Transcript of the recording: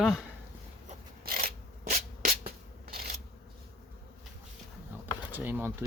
Dobra, czyli montuję.